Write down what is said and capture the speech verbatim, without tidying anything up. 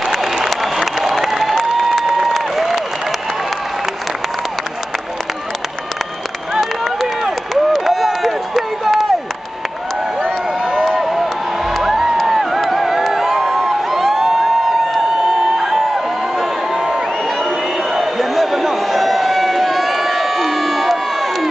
I love you! I love you, Stevie! You never know.